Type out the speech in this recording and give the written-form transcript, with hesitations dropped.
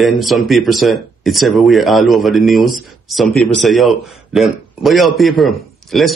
Then some people say it's everywhere, all over the news. Some people say, yo, them, but yo, people, let's